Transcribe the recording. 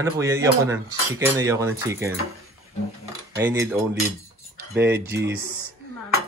Ano po yan? Ayoko ng chicken, ayoko ng chicken. I need only veggies.